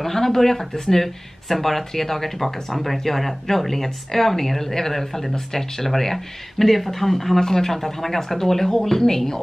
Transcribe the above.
Men han har börjat faktiskt nu, sen bara 3 dagar tillbaka, så har han börjat göra rörlighetsövningar. Eller jag vet inte ifall det är någon stretch eller vad det är. Men det är för att han har kommit fram till att han har ganska dålig hållning.